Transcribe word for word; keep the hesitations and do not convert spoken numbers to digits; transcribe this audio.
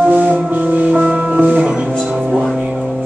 Or the others have one.